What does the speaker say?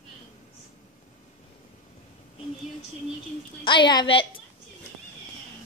I have it.